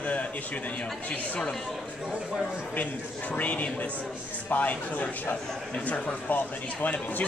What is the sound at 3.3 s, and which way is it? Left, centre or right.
Speech, left.